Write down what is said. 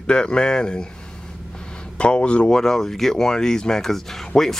That, man, and pause it or whatever if you get one of these, man, because waiting.